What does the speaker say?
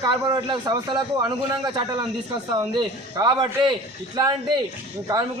కార్పొరేట్ల సంస్థలకు అనుగుణంగా చట్టాలను తీసుకొస్తా ఉంది. కాబట్టి ఇట్లాంటి కార్మికులు.